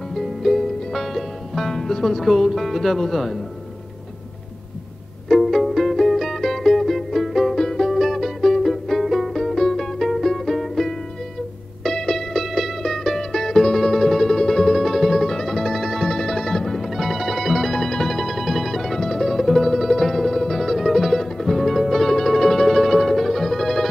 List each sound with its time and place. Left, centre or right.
0.1 s music: centre
1.7 s speech: centre
5.3 s music: centre
7.5 s music: centre
7.8 s music: centre
11.9 s music: centre
12.3 s music: centre
12.8 s music: centre
14.3 s music: centre
14.7 s music: centre
17.8 s music: centre
18.1 s music: centre
18.8 s music: centre